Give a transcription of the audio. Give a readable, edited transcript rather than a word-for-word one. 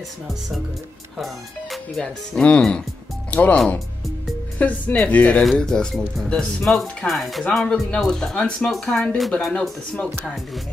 It smells so good. Hold on. You gotta sniff that. Hold on. Sniff that. Yeah, that is that smoked kind. The smoked kind. Because I don't really know what the unsmoked kind do, but I know what the smoked kind do. And